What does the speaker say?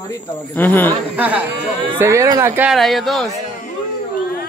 Se vieron la cara ellos dos.